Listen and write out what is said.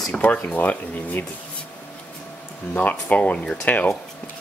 Parking lot and you need to not fall on your tail.